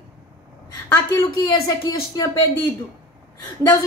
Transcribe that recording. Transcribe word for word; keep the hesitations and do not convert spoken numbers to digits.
Aquilo que Ezequias tinha pedido. Deus.